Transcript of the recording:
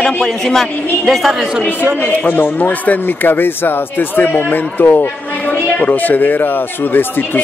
Por encima de estas resoluciones. Bueno, no está en mi cabeza hasta este momento proceder a su destitución.